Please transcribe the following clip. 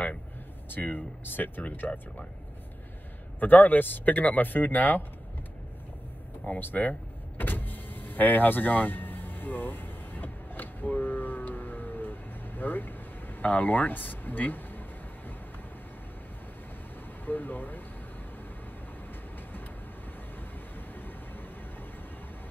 To sit through the drive-through line. Regardless, picking up my food now. Almost there. Hey, how's it going? Hello. For Eric? Lawrence D. For Lawrence.